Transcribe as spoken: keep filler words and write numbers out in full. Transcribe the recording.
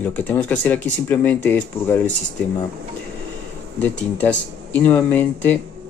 Lo que tenemos que hacer aquí simplemente es purgar el sistema de tintas y nuevamente.